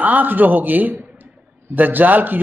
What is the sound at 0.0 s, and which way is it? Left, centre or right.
A man's voice, right.